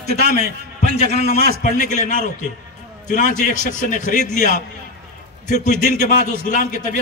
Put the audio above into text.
इब्तिदा में पंजगाना नमाज पढ़ने के लिए ना रोके। चुनांचे एक शख्स ने खरीद लिया। फिर कुछ दिन के बाद उस गुलाम की तबीयत।